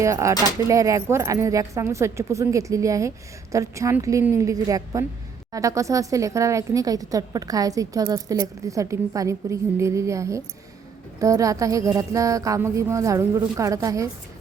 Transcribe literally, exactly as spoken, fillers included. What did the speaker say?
टाकलेली आहे रॅकवर आणि रॅक चांगली स्वच्छ पुसून घेतलेली आहे. तर छान क्लीन निघली ती रॅक पण. आता कसं असते, लेकराला की नाही काही चटपट खायची इच्छा होत असते, लेकरासाठी मी पाणीपुरी घेऊन गेलेली आहे. तर आता हे घरातलं कामं गिमं झाडून बिडून काढत आहे.